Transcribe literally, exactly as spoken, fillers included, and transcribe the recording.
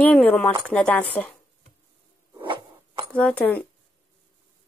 Oynayamıyorum artık nedense. Zaten.